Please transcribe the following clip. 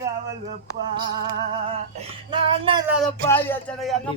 காவல் வைப்பா. நான் அண்ணன் இல்லாத பாவி ஆச்சனை எங்க.